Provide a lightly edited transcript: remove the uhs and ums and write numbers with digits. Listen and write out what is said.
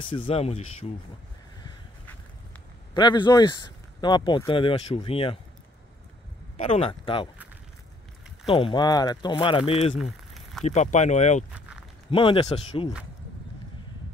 Precisamos de chuva. Previsões estão apontando aí uma chuvinha para o Natal. Tomara, tomara mesmo que Papai Noel mande essa chuva.